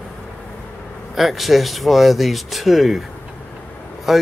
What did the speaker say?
Accessed via these two